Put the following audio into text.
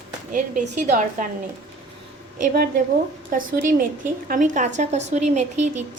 এর বেশি দরকার নেই। এবার দেব কসুরি মেথি। আমি কাঁচা কসুরি মেথি দিচ্ছি।